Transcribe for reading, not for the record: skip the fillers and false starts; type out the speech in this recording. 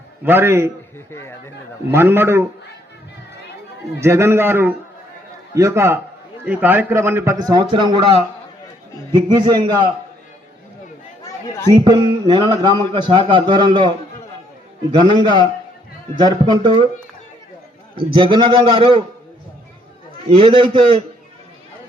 వారి మన్మడు జగన్ గారు ఈ కార్యక్రమాన్ని ప్రతి సంవత్సరం కూడా దిగ్విజయంగా సిపిఎం నేనాల గ్రామ శాఖ ఆధ్వర్యంలో ఘనంగా జరుపుకుంటూ జగన్నాథం గారు ఏదైతే.